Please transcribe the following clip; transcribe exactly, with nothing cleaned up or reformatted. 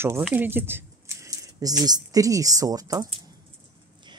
Что выглядит? Здесь три сорта.